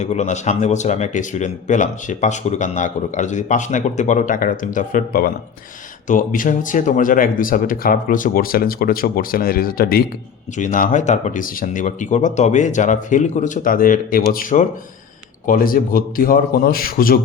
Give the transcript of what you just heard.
করলো না, সামনে বছর আমি একটা স্টুডেন্ট পেলাম, সে পাশ করুক আর না করুক, আর যদি পাশ না করতে পারো টাকাটা তুমি তো ফেরত পাবা না। তো বিষয় হচ্ছে তোমরা যারা এক দুই সাবজেক্টে খারাপ করেছো, বোর্ড চ্যালেঞ্জ করেছো, বোর্ড চ্যালেঞ্জের রেজাল্টটা দিক, যদি না হয় তারপর ডিসিশন নিবার কী করবা। তবে যারা ফেল করেছো তাদের এবছর কলেজে ভর্তি হওয়ার কোনো সুযোগ।